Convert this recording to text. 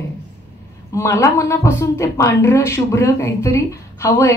मला मनापासून ते पांढरं शुभ्र काहीतरी हवंय.